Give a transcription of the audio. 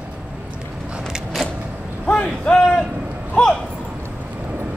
Present! Horse!